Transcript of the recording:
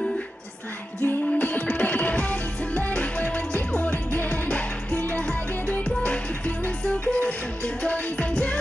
Just like you need me anytime, anywhere. 왠지 모르게 날 끌려하게 될걸. You feeling so good. 더 이상.